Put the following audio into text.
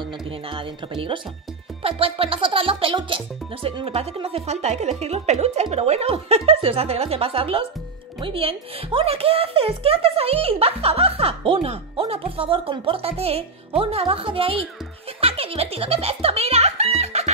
No tiene nada dentro peligroso. Pues nosotras los peluches. No sé, me parece que no hace falta, que dejéis los peluches, pero bueno, si os hace gracia pasarlos. Muy bien. Ona, ¿qué haces? ¿Qué haces ahí? ¡Baja, baja! Ona, Ona, por favor, compórtate. Ona, baja de ahí. ¡Qué divertido que es esto, mira!